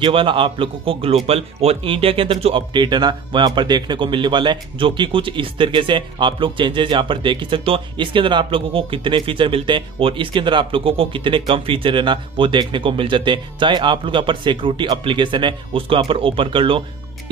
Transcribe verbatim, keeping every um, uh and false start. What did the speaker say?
ये वाला आप लोगों को ग्लोबल और इंडिया के अंदर जो अपडेट है ना वो यहाँ पर देखने को मिलने वाला है, जो कि कुछ इस तरीके से आप लोग चेंजेस यहाँ पर देख ही सकते हो। इसके अंदर आप लोगों को कितने फीचर मिलते हैं और इसके अंदर आप लोगों को कितने कम फीचर है ना वो देखने को मिल जाते हैं। चाहे आप लोग यहाँ पर सिक्योरिटी एप्लीकेशन है उसको यहाँ पर ओपन कर लो।